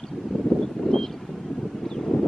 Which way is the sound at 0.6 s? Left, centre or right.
Centre.